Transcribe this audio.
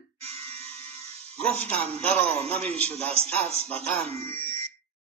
گفت اندرا نمی‌شد از ترس به تن.